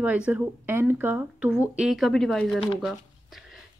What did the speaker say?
Divisor हो N का तो वो ए का भी डिवाइज़र होगा।